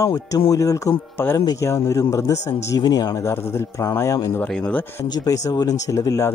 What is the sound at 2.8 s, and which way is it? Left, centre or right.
Speech, left.